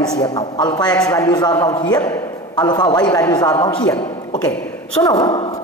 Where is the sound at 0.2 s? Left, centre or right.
Centre.